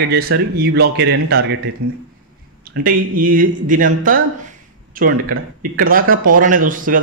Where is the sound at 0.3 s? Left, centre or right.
Right.